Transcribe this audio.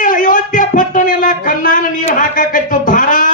ಅಯೋಧ್ಯೆ ಪಟ್ಟಣ ಎಲ್ಲ ಕಣ್ಣಾನ ನೀರು ಹಾಕಾಕತ್ತು. ಧಾರಾ.